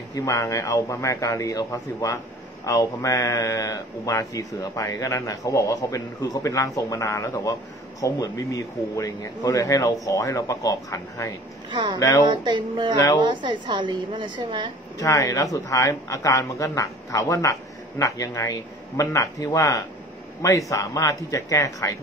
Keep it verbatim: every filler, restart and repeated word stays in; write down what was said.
ที่มาไงเอาพระแม่กาลีเอาพระศิวะ เอาพระแม่อุมาชีเสือไปก็นั่นน่ะเขาบอกว่าเขาเป็นคือเขาเป็นร่างทรงมานานแล้วแต่ว่าเขาเหมือนไม่มีครูอะไรเงี้ยเขาเลยให้เราขอให้เราประกอบขันให้ ค่ะ แล้ว มาเต็มเลย แล้ว ว่าใส่ชาลีมาเลยใช่ไหม ใช่แล้วสุดท้ายอาการมันก็หนัก ถามว่าหนักหนักยังไง มันหนักที่ว่าไม่สามารถที่จะแก้ไข